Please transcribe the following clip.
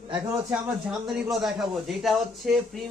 এখন হচ্ছে আমরা জামদানি গুলো দেখাবো, যেটা হচ্ছে।